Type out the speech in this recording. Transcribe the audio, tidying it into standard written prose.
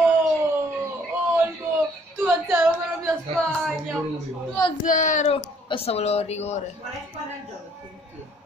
Olmo! 2-0 per la mia Spagna! 2-0! Questo volevo il rigore. Quale squadra gioca?